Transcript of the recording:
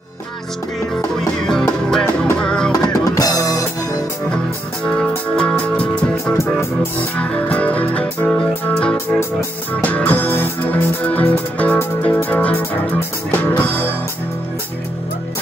I scream for you and the world will love.